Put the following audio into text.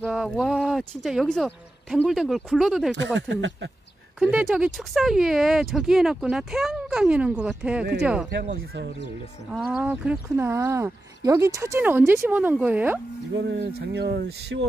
네. 와, 진짜 여기서 댕글댕글 굴러도 될 것 같은. 근데 네. 저기 축사 위에 저기 해놨구나. 태양광 해놓은 것 같아. 네, 그죠? 태양광 시설을 올렸어요. 아, 그렇구나. 여기 초지는 언제 심어놓은 거예요? 이거는 작년 10월.